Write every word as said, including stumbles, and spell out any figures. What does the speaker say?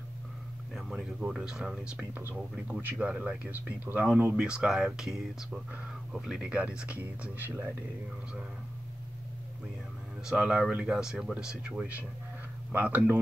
That money could go to his family, his peoples. Hopefully Gucci got it like his peoples. I don't know if Big Sky have kids, but hopefully they got his kids and shit like that. You know what I'm saying? But yeah, man, that's all I really gotta say about the situation. My condolences.